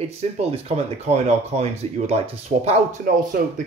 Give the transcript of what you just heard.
It's simple, just comment the coin or coins that you would like to swap out and also the